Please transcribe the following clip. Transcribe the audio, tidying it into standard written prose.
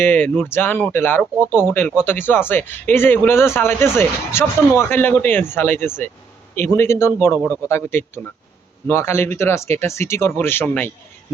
Nurjahan hotel, আরো কত hotel কত কিছু আছে। এই যে এগুলো যে চালাইতেছে সব তো নোয়াখালী লাগোটে চালাইতেছে। এগুলো কিন্তু বড় বড় কথা কইতে না। নোয়াখালীর ভিতরে আজকে একটা সিটি কর্পোরেশন নাই।